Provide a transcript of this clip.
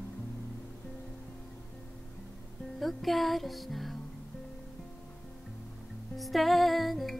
Look at us now, standing.